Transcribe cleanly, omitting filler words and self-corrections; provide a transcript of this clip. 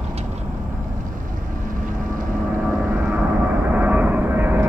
(no speech)